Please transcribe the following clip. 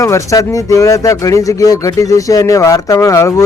વરસાદની તીવ્રતા ઘણી જગ્યાએ ઘટી જશે અને વાતાવરણ હળવું.